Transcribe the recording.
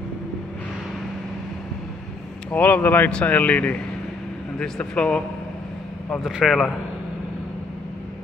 All of the lights are LED, and this is the floor of the trailer.